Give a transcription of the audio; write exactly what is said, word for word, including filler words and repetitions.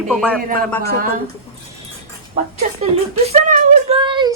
భక్షకులు.